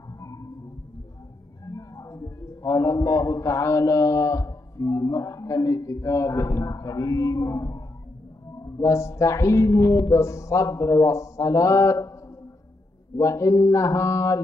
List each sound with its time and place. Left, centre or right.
0.2 s music: left
1.7 s a man's voice: left
8.6 s music: left
13.2 s music: left